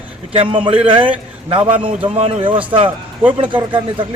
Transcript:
એ કેમ્પમાં મળી રહે. નાહવાનું, જમવાનું વ્યવસ્થા, કોઈ પણ પ્રકારની તકલીફ.